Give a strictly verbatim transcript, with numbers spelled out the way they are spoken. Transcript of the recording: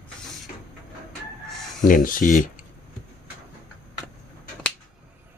เน้นสี่